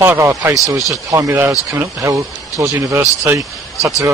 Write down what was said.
5-hour pacer was just behind me there. I was coming up the hill towards university. Just had to